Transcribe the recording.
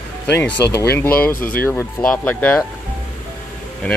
Thing, so the wind blows, his ear would flop like that. And